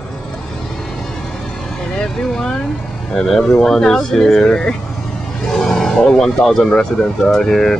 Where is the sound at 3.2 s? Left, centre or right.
Centre.